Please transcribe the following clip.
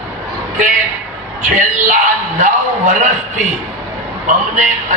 કે છેલ્લા 9 વર્ષથી અમને.